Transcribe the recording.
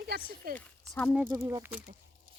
সামনের রবিবার করবো।